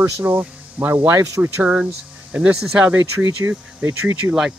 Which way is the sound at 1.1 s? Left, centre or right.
Right.